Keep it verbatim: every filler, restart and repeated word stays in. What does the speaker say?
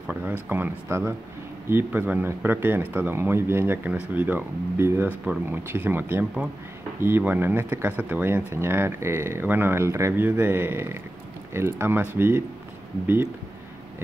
For Guys, ¿cómo han estado? Y pues bueno, espero que hayan estado muy bien, ya que no he subido videos por muchísimo tiempo. Y bueno, en este caso te voy a enseñar, eh, bueno, el review de el Amazfit Bip.